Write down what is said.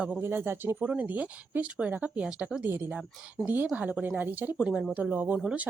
লবঙ্গ, এলাচ, দারচিনি ফোড়নে দিয়ে পেস্ট করে রাখা পেঁয়াজটাকেও দিয়ে দিলাম। দিয়ে ভালো করে নাড়িয়ে চাড়িয়ে পরিমাণ মতো লবণ, হলুদ।